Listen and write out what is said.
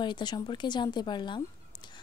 সম্পর্কে জানতে পারলাম।